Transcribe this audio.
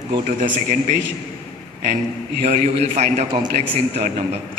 Go to the second page and here you will find the complex in third number.